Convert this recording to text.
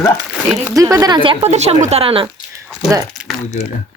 দুই পদের আনছে, এক পদের শ্যাম্পু তারা না।